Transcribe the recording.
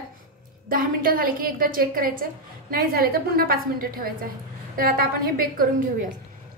10 मिनटं झाले की एकदा चेक करायचं, नाही झाले तर पुन्हा 5 मिनटं ठेवायचं आहे. तर आता आपण हे बेक करून घेऊयात.